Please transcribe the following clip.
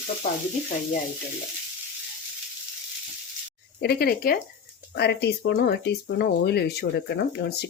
ഇപ്പോൾ പകുതി ഫ്രൈ ആയിട്ടുണ്ട്. ഇടയ്ക്കിടയ്ക്ക് അര ടീസ്പൂണോ ഒരു ടീസ്പൂണോ ഓയിൽ ഒഴിച്ചു കൊടുക്കണം. Non stick.